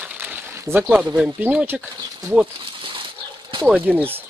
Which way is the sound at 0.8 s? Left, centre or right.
Centre.